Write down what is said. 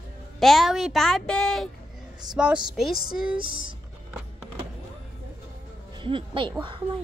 Barry Bobby, small spaces. Wait, what am I?